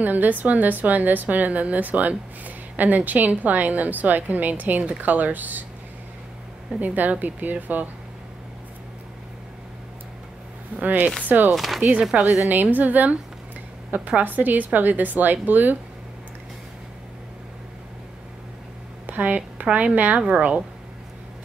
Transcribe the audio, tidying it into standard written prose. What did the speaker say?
Them this one, this one, this one, and then this one. And then chain plying them so I can maintain the colors. I think that'll be beautiful. Alright, so these are probably the names of them. A Prosody is probably this light blue. Primaveral.